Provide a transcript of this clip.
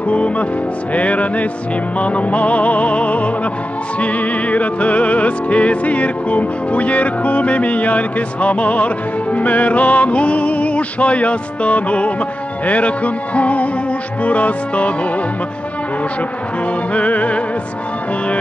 Սերն ես իմ անմար, սիրտս քեզ է երգում ու երգում է միայն քեզ համար, մեր անուշ Հայաստանում, մեր քնքուշ Բուրաստանում, դու ժպտում ես։